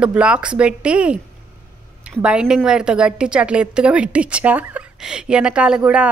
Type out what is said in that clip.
Blocks పెట్టి binding వైర్తో కట్టించి అట్లా ఎత్తుగా పెట్టించా. వెనకాల కూడా.